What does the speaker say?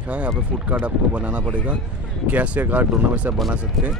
यहाँ पे food card आपको बनाना पड़ेगा, कैश या कार्ड दोनों में से आप बना सकते हैं।